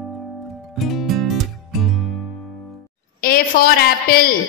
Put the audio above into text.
A for apple.